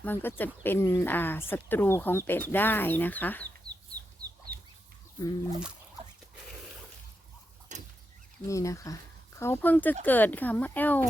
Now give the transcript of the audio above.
มันก็จะเป็นศัตรูของเป็ดได้นะคะ นี่นะคะ เขาเพิ่งจะเกิดค่ะเมื่อแอล